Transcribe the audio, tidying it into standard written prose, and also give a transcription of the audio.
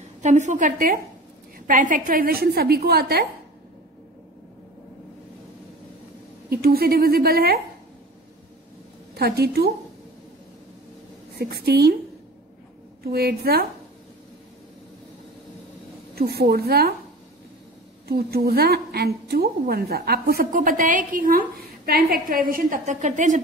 तो हम इसको करते हैं। प्राइम फैक्टराइजेशन सभी को आता है। ये 2 से डिविजिबल है, 32, 16, 2 8 ज़ा, 2 4 ज़ा, 2 2 ज़ा एंड 2 1 ज़ा। आपको सबको पता है कि हम प्राइम फैक्टराइजेशन तब तक करते हैं जब